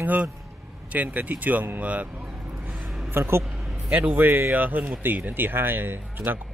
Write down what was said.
Hơn trên cái thị trường phân khúc SUV hơn 1 tỷ đến tỷ 2 này, chúng ta.